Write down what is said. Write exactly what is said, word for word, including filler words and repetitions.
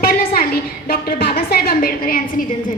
छप्पन्न साली डॉक्टर बाबासाहेब आंबेडकर यांचे निधन झाले.